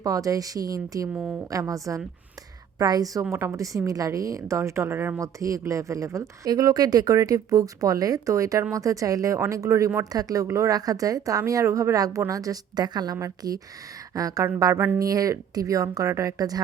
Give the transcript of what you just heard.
পাওয়া যায়, শিন, Temu, Amazon. প্রাইসও মোটামুটি সিমিলারই, $10-এর মধ্যেই এগুলো অ্যাভেলেবেল। এগুলোকে ডেকোরেটিভ বুকস বলে। তো এটার মধ্যে চাইলে অনেকগুলো রিমোট থাকলে ওগুলো রাখা যায়। তো আমি আর ওভাবে রাখবো না, জাস্ট দেখালাম আর কি, কারণ বারবার নিয়ে টিভি অন করাটা একটা।